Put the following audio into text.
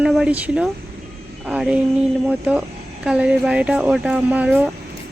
বাড়ি ছিল। আর এই নীল মতো কালারের বাড়িটা, ওটা আমারও।